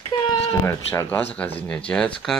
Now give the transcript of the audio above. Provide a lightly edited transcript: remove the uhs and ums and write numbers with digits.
Skimer psiagosa, casinha dziecka.